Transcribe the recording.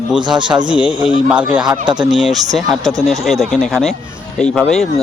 বোঝা সাজিয়ে এই মার্কেট হাটটাতে নিয়ে এসছে। হাটটাতে নিয়ে এই দেখেন এখানে এইভাবেই।